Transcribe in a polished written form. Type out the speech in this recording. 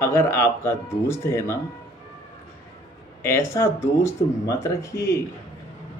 अगर आपका दोस्त है ना, ऐसा दोस्त मत रखिए।